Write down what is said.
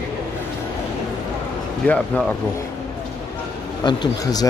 يا أبناء الروح، أنتم خزائن.